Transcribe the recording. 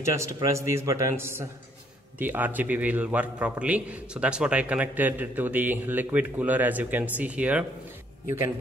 Just press these buttons, the RGB will work properly. So that's what I connected to the liquid cooler, as you can see here. You can